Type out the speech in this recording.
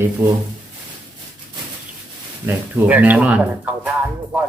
ปู เลขธูปแน่นอน เขาทางอยู่พ่อ